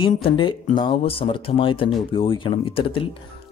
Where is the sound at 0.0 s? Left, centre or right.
Left.